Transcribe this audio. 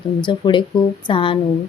तुमचं पुढे खूप छान हो.